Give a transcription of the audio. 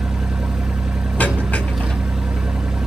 (no speech)